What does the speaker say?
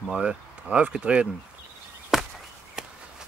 Mal draufgetreten.